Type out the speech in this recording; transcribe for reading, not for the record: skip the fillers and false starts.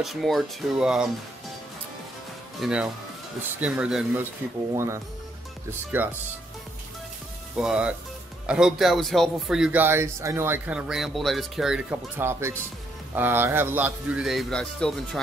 Much more to, you know, the skimmer than most people want to discuss. But I hope that was helpful for you guys. I know I kind of rambled. I just carried a couple topics. I have a lot to do today, but I've still been trying.